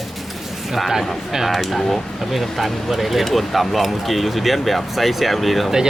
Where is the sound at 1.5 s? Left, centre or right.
Centre.